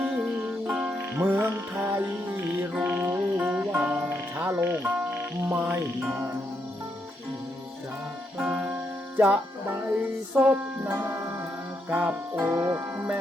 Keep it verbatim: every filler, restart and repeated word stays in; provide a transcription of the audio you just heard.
เมืองไทยรู้ว่าช้าลงไม่นาน ที่จากลาจะไปซบหน้า กับอกแม่